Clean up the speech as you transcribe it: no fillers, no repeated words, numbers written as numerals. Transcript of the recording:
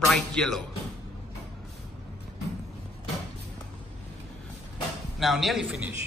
Bright yellow. Now nearly finished.